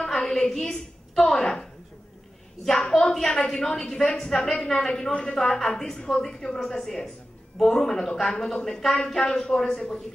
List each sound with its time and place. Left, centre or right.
0.0 s a woman's voice: centre
2.7 s a woman's voice: centre
5.1 s a woman's voice: left